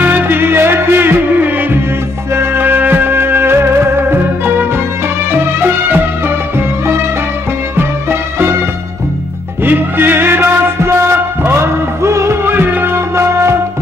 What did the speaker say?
Diyebilsem. İhtirasla, arzuyla.